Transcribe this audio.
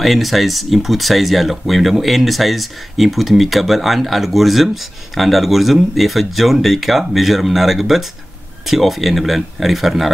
N size input size ያለው ወይም ደግሞ n size input የሚቀበል አንድ አልጎሪዝም የፈጀውን ደቂቃ measure የምናደርግበት T of n ብለን refer።